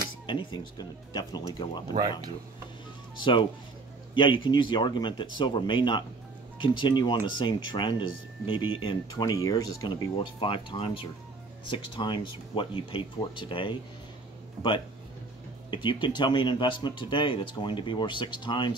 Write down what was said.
Anything's going to definitely go up in value. So, yeah, you can use the argument that silver may not continue on the same trend as maybe in 20 years it's going to be worth 5 times or 6 times what you paid for it today. But if you can tell me an investment today that's going to be worth 6 times